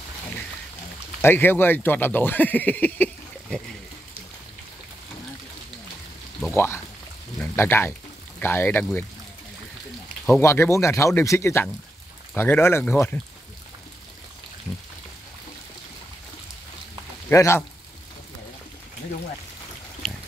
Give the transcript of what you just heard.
Ấy khéo coi chọt làm tổ. Bỏ quả đang cài, cài ấy đang nguyên. Hôm qua cái 4.600 đêm xích cái chẳng. Còn cái đó là ngon. Cái sao?